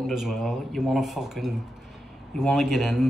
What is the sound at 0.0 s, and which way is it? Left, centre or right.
Speech, centre.